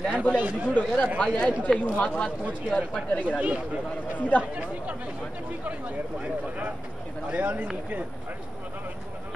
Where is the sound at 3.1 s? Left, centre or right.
Left.